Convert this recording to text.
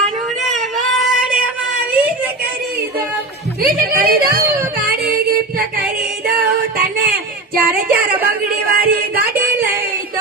કાનુને બર્થડેમાં વિશ કરી દઉં, વિશ કરી દઉં, ગાડી ગિફ્ટ કરી દઉં, તને ચારે ચાર બંગડી વાળી ગાડી લઈ.